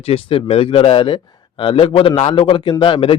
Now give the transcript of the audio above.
చేస్తే మెదక్ జిల్లా రాయాలి. లేకపోతే నాన్ లోకల్ కింద మెదక్.